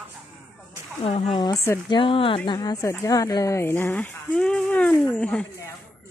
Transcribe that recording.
โอ้โห สุดยอดนะคะ สุดยอดเลยนะ